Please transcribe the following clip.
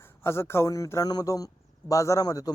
असं खाऊन मित्रांनो मग तो बाजारामध्ये तो.